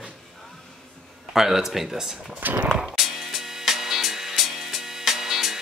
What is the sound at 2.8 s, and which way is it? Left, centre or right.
Music, centre.